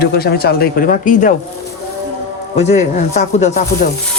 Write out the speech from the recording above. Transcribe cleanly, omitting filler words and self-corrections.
করে আমি চালটাই করি। বা কি দাও, ওই যে চাকু দাও, চাকু দাও।